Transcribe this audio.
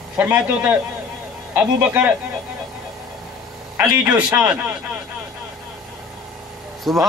فرمائي ٿو ته ابوبڪر علي جو شان.